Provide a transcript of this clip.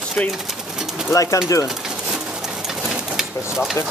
Stream like I'm doing. Press stop there.